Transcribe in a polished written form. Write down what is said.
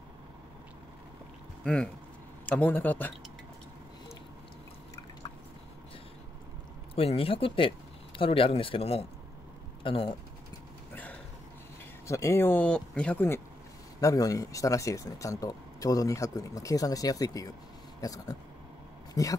うん。あ、もうなくなった。これ200ってカロリーあるんですけども、その栄養200になるようにしたらしいですね。ちゃんと。ちょうど200に。まあ、計算がしやすいっていうやつかな。200。